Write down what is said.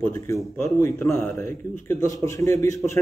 उपज के ऊपर वो इतना आ रहा है कि उसके 10% या 20%